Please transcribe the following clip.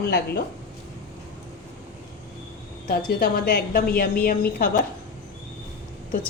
লাগলো। তো আজকে তো আমাদের একদম ইয়ামি ইয়ামি খাবার। তো।